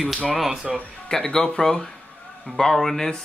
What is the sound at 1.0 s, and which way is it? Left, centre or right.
Speech, centre.